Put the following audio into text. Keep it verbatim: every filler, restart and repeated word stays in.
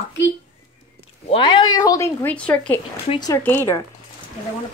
Why are you holding Creature, Creature Gator? Because I want to.